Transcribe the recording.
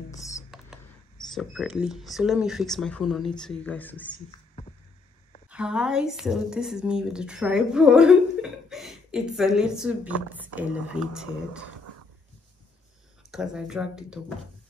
Separately. So let me fix my phone on it so you guys will see. Hi, so this is me with the tripod. It's a little bit elevated because I dragged it up.